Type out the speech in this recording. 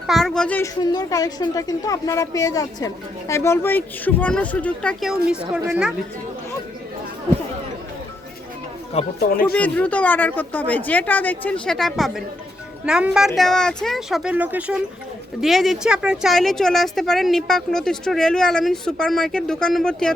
পার গজে এই সুন্দর কালেকশনটা কিন্তু আপনারা পেয়ে যাচ্ছেন। তাই বলবো এই সুবর্ণ সুযোগটা কেউ মিস করবেন না। কাপড়টা অনেক খুবই দ্রুত অর্ডার করতে হবে, যেটা দেখছেন সেটা পাবেন। নাম্বার দেওয়া আছে, শপের লোকেশন দিয়ে দিচ্ছি, আপনারা চাইলে চলে আসতে পারেন। Nipa cloth store, railway Alamin super market, দোকান নম্বর।